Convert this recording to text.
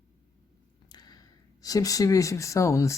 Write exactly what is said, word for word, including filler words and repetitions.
십, 십이, 십사 on.